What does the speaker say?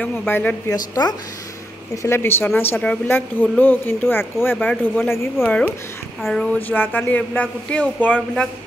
মোবাইলত ব্যস্ত। এইফালে বিচনা চাদৰবিলাক ধুলোঁ, কিন্তু আকৌ এবাৰ ধুব লাগিব। আৰু যোৱাকালি এইবিলাক গোটেই ওপৰবিলাক।